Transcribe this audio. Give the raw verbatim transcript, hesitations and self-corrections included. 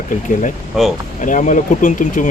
दाखल केला आहे हो. आणि आम्हाला कुठून तुमची.